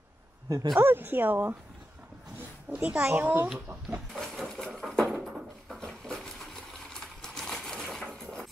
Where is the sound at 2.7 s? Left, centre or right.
Right.